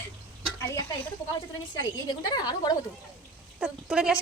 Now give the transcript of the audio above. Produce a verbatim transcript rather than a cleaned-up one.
আর এই একটা, এটা তো পোকা হয়েছে, তুলে নিচ্ছি। আর এই বেগুনটা না আরো বড় হতো। তা তুলে নিয়ে।